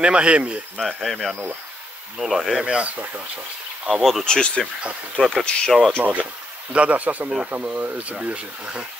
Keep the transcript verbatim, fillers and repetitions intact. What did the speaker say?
Nema hemije. Ne, hemija nula. Nula hemija. Svaka čast. A vodu čistim, to je prečišćavač vode. Da, da, sad sam ovo tamo zabilježio. Aha.